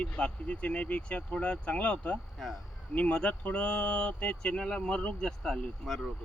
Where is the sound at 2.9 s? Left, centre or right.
Left.